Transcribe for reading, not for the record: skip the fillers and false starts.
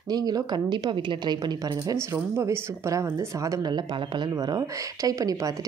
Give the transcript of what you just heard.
நீங்களும் கண்டிப்பாக வீட்டில் ட்ரை பண்ணி பாருங்கள் ஃப்ரெண்ட்ஸ். ரொம்பவே சூப்பராக வந்து சாதம் நல்லா பளபளன்னு வரும். ட்ரை பண்ணி பார்த்துட்டு.